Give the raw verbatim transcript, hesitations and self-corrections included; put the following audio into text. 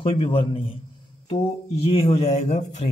कोई भी वर्ब नहीं है, तो ये हो जाएगा फ्रेज।